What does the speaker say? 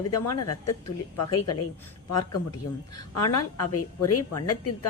விதமான இரத்த துளி வகைகளை பார்க்க முடியும். ஆனால் அவை ஒரே வண்ணத்தில் தான்.